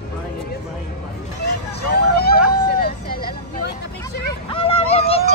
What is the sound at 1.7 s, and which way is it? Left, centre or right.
Vehicle, left.